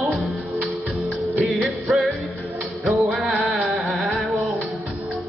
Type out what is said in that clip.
Be afraid, no, I won't.